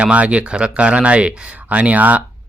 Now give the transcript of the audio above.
मागे खरं कारण आहे आणि.